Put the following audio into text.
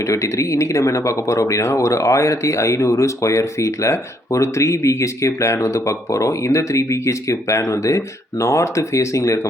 23. இன்றைக்கி நம்ம என்ன பார்க்க போகிறோம் அப்படின்னா, ஒரு 1500 ஸ்கொயர் ஃபீட்டில் ஒரு 3 BHK plan வந்து பார்க்க போகிறோம். இந்த 3 BHK plan வந்து நார்த் ஃபேஸிங்கில் இருக்க.